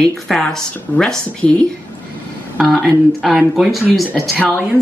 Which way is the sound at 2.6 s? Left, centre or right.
Centre.